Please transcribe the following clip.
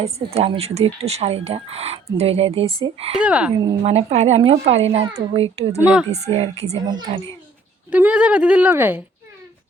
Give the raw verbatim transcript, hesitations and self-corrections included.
তো আমি শুধু একটু শাড়িটা ধরে দিয়েছি, মানে পারে, আমিও পারি না, তবু একটু ধরে দিয়েছি আর কি, যেমন পারি। তুমিও যাবে দিদির লগে?